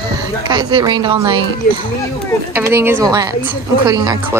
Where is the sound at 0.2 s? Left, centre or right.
Centre.